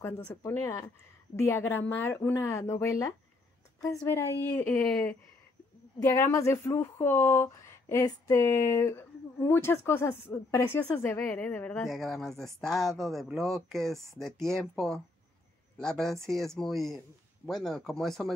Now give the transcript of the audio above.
Cuando se pone a diagramar una novela, puedes ver ahí diagramas de flujo, muchas cosas preciosas de ver, de verdad. Diagramas de estado, de bloques, de tiempo. La verdad sí es muy bueno, como eso me